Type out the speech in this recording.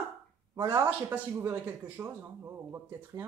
Voilà, je sais pas si vous verrez quelque chose, hein. Oh, on voit peut-être rien.